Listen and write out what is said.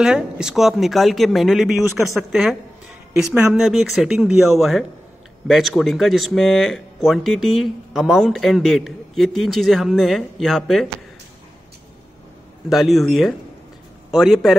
है, इसको आप निकाल के मैन्युअली भी यूज़ कर सकते हैं। इसमें हमने अभी एक सेटिंग दिया हुआ है बैच कोडिंग का, जिसमें quantity, amount and date, ये तीन चीज़ें हमने यहाँ पे डाली हुई है। और ये।